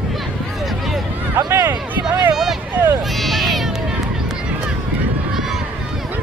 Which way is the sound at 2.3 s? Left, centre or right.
Centre.